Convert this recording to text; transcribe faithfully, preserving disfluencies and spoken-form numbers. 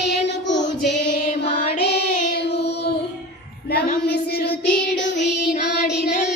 ಪೂಜೆ ಮಾಡೇವು. ನಮ್ಮ ಹೆಸರು ತೀಡುವಿ ನಾಡಿನಲ್ಲಿ.